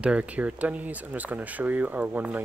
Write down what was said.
Derek here at Denny's. I'm just going to show you our 1